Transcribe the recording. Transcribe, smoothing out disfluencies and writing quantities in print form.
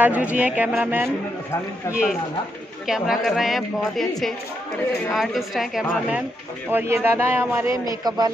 राजू जी हैं कैमरामैन, ये कैमरा कर रहे हैं, बहुत ही अच्छे आर्टिस्ट हैं कैमरामैन। और ये दादा हैं हमारे मेकअप वाले।